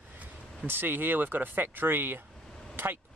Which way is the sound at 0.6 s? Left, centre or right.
Right.